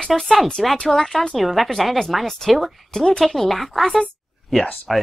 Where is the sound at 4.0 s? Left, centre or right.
Centre.